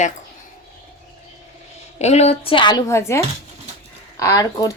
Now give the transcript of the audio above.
দেখো, এগুলো হচ্ছে আলু ভাজা, আর।